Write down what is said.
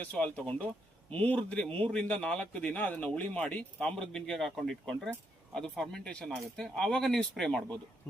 ಹಸು ಹಾಲು ತಗೊಂಡು 3ರಿಂದ 4 ದಿನ ಅದನ್ನ ಹುಳಿ ಮಾಡಿ ತಾಮ್ರದ ಬಿಂದಿಗೆಗೆ ಹಾಕೊಂಡು ಇಟ್ಕೊಂಡ್ರೆ ಅದು ಫರ್ಮೆಂಟೇಷನ್ ಆಗುತ್ತೆ. ಆವಾಗ ನೀವು ಸ್ಪ್ರೇ ಮಾಡ್ಬೋದು.